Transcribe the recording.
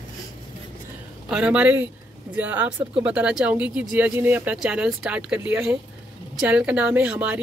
और हमारे आप सबको बताना चाहूँगी कि जिया जी ने अपना चैनल स्टार्ट कर लिया है। चैनल का नाम है हमारी।